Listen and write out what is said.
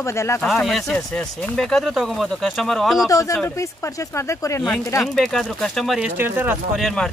ಎಲ್ಲ. ಎಸ್, ಹೆಂಗ್ ಬೇಕಾದ್ರೂ ತಗೊಬೋದು customer. All ₹2000 purchase ಮಾಡಿದ್ರೆ ಕೊರಿಯರ್ ಮಾಡ್ತೀರಾ? ಹೆಂಗ್ ಬೇಕಾದ್ರೂ, ಕಸ್ಟಮರ್ ಎಷ್ಟು ಹೇಳ್ತಾರೆ ಅಷ್ಟು ಕೊರಿಯರ್.